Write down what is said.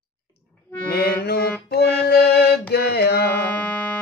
मैनू भुल गया।